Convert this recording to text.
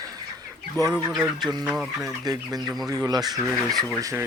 বড় করার জন্য আপনি দেখবেন যে মুরগিগুলা শুয়ে রয়েছে বসে।